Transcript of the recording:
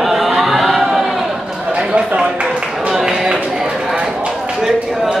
Anh có rồi. Cảm ơn em.